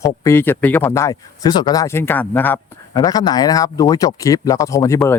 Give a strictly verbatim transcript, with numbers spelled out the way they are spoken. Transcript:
หก ปี เจ็ด ปีก็ผ่อนได้ ซื้อสดก็ได้เช่นกันนะครับอยากได้คันไหนนะครับ ดูให้จบคลิปแล้วก็โทรมาที่เบอร์